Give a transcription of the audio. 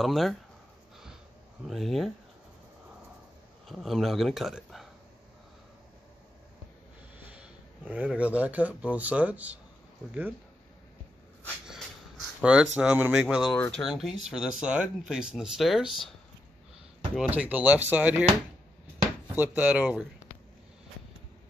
Bottom there, right here. I'm now going to cut it. All right, I got that cut, both sides. We're good. All right, so now I'm going to make my little return piece for this side, facing the stairs. You want to take the left side here, flip that over.